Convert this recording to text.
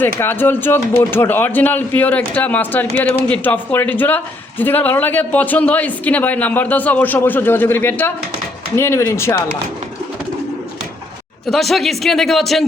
কাজল চোখ, বোট ঠোঁট, original pure একটা মাস্টার পিয়ার এবং কি টপ কোয়ালিটির জোড়া। যদি কার ভালো লাগে, পছন্দ হয়, স্ক্রিনে ভাই নাম্বার দেওয়া আছে, অবশ্যই অবশ্যই যোগাযোগ করে পেয়ারটা নিয়ে নেবেন ইনশাআল্লাহ। তো দর্শক, স্ক্রিনে দেখতে পাচ্ছেন।